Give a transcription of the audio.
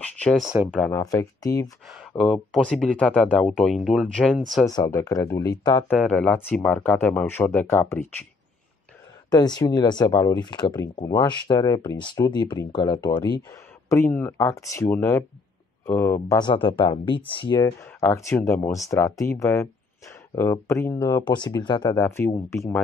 Excese în plan afectiv, posibilitatea de autoindulgență sau de credulitate, relații marcate mai ușor de capricii. Tensiunile se valorifică prin cunoaștere, prin studii, prin călătorii, prin acțiune bazată pe ambiție, acțiuni demonstrative, prin posibilitatea de a fi un pic mai